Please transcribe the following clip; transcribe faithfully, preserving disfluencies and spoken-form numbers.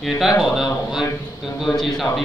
因为待会儿呢，我们会跟各位介绍。